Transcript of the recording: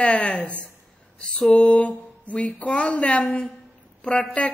So we call them protectors.